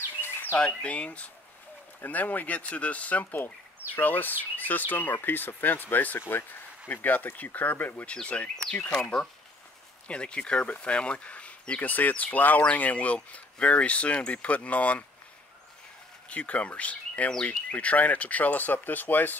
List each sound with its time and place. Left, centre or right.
0.2 s bird: left
0.6 s speech: left
16.3 s speech: left